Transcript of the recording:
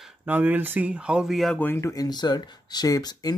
Now we will see how we are going to insert shapes in